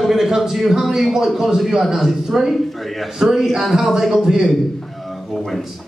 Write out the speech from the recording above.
We're going to come to you. How many white collars have you had now? Is it three? Three, yes. Three, and how have they gone for you? All wins.